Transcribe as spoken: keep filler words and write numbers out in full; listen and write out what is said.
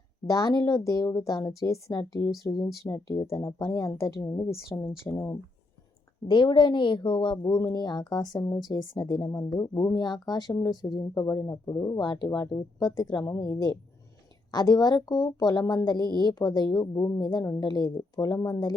దానిలో దేవుడు తాను చేసినట్టు సృజించినట్టు తన పని అంతటి నుండి విశ్రమించెను. దేవుడైన యెహోవా భూమిని ఆకాశమును చేసిన దినమందు భూమి ఆకాశములు సృజింపబడినప్పుడు వాటి వాటి ఉత్పత్తి క్రమం ఇదే. అది వరకు పొలమందలి ఏ పొదయు భూమి మీద నుండలేదు. పొలమందలి.